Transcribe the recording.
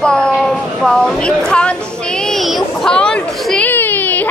Boom, boom. You can't see. You can't see.